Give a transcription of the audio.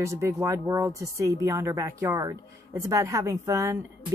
There's a big wide world to see beyond our backyard. It's about having fun.